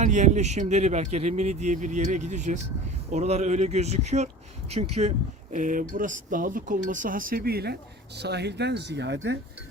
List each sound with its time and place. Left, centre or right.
0.0 s speech: right